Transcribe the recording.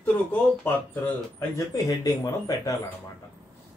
మిత్రుకో పత్ర అని చెప్పి హెడ్డింగ్ మనం పెట్టాలన్నమాట.